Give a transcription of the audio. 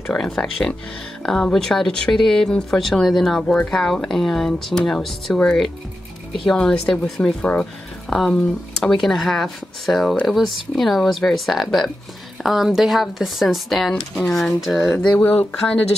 Infection. We tried to treat it, unfortunately it did not work out, and you know, Stuart, he only stayed with me for a week and a half, so it was, you know, it was very sad. But they have this since then, and they will kind of